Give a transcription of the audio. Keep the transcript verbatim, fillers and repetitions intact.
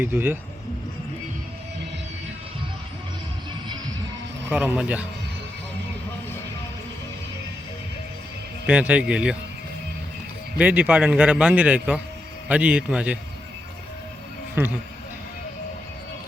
લીધું છે. કરો મજા. ભે થઈ ગઈ લ્યો. બે દી પાડન ઘરે બાંધી રાખ્યો, હજી હીટમાં છે.